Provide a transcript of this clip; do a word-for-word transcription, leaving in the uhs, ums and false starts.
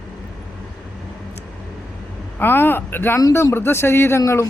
ആ രണ്ട് മൃതശരീരങ്ങളും.